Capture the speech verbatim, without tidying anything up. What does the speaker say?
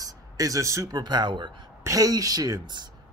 is a superpower. Patience.